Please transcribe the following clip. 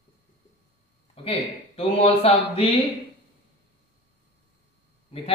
Okay, 2 moles of the methyl.